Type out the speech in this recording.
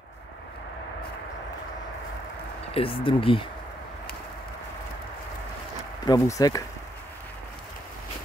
Jest drugi prawusek.